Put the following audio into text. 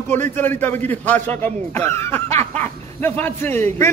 Koloi tsela di tlabe ke di gasha ka moka. Lefatsheng.